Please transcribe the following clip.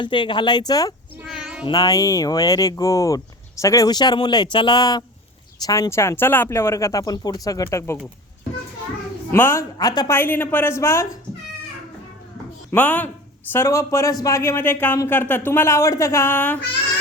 ते घालायचं नाही. व्हेरी गुड, सगळे हुशार मुलं आहेत. चला, छान छान. चला, आपल्या वर्गात आपण पुढचा घटक बघू. मग आता पाहिली ना परसबाग? मग सर्व परसबागेमध्ये काम करतात. तुम्हाला आवडतं का?